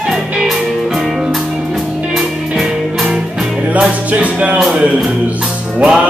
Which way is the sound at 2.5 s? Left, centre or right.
Centre.